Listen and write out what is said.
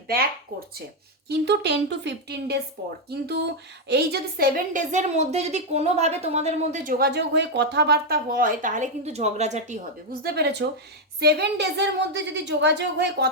Back করছে, কিন্তু 10 two 15 days পর। কিন্তু এই যদি 7 ডেজের মধ্যে যদি কোনোভাবে তোমাদের মধ্যে যোগাযোগ হয়ে কথাবার্তা হয়, তাহলে কিন্তু ঝগড়াঝাটি হবে, বুঝতে পেরেছো? 7 ডেজের মধ্যে যদি যোগাযোগ হয়ে।